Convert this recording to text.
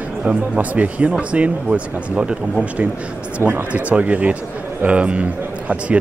Was wir hier noch sehen, wo jetzt die ganzen Leute drumherum stehen, das 82 Zoll Gerät hat hier